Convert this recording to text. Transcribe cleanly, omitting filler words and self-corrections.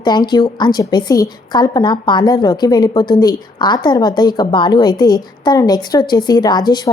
Thank you అని చెప్పేసి కల్పన పార్లర్లోకి వెళ్ళిపోతుంది. ఆ తర్వాత ఇక బాలు అయితే తను నెక్స్ట్ వచ్చేసి రాజేశ్వరి.